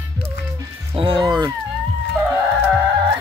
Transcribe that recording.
Oi.